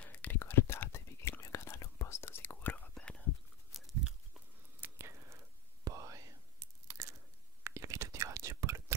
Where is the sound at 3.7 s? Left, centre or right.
Centre.